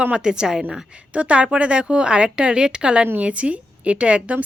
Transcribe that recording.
কমাতে চায় না। তো তারপরে দেখো আরেকটা রেড কালার নিয়েছি, এটা একদম।